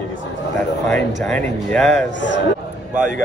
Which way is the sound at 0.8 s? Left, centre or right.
Centre.